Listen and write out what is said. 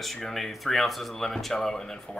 You're gonna need 3 ounces of limoncello and then 4